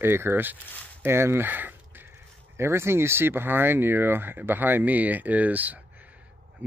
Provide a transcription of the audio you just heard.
Acres, and everything you see behind me, is